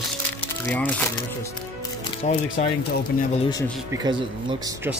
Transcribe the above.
To be honest with you, it's always exciting to open Evolutions just because it looks just